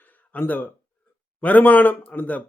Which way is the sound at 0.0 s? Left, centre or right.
Left.